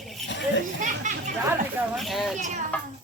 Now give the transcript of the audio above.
யார் இருக்காவன்?